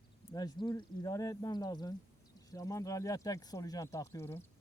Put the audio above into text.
Mecbur idare etmem lazım. Şamandıralıya tek solucan takıyorum.